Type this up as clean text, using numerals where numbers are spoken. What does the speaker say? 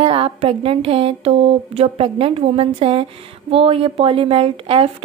अगर आप प्रेग्नेंट हैं तो जो प्रेग्नेंट वुमेंस हैं वो ये पॉलीमेल्ट एफ